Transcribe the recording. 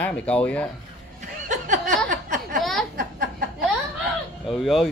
Mày coi á. Ừ ơi.